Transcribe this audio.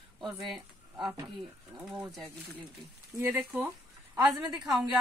और वे आपकी वो हो जाएगी डिलीवरी। ये देखो, आज मैं दिखाऊंगी।